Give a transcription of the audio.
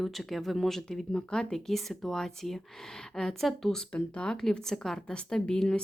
Ключики, ви можете відмикати якісь ситуації. Це туз пентаклів, це карта стабільності.